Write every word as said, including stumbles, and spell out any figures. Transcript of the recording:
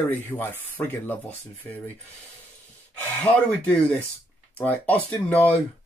Who I friggin' love Austin Theory. How do we do this? Right, Austin, no.